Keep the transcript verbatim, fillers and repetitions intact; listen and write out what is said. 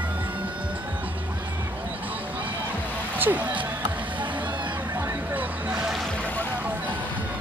Two.